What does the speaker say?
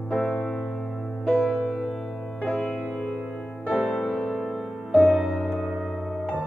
(no speech)